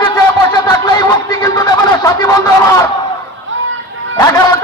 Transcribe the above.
বসে থাকলেই মুক্তি কিন্তু দেবে না সাথী বন্ধু আমার। 11।